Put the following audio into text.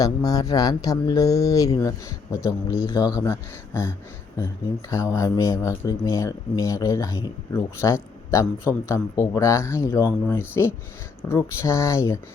สั่งมาร้านทำเลยพี่น้อง บ่ต้องรีรอครับนะ ได้ยินข่าวว่าแม่ว่า แม่ก็เลยให้ลูกชายตำส้มตำปูปลาร้าให้ลองดูหน่อยสิ ลูกชาย